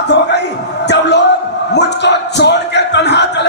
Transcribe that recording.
हो गई जब लोग मुझको छोड़ के तन्हा चले।